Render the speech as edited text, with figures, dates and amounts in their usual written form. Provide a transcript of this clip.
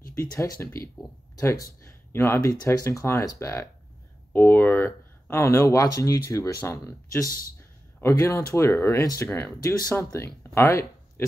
Just be texting people. Text, you know, I'd be texting clients back, or I don't know, watching YouTube or something. Just, or get on Twitter or Instagram. Do something. All right?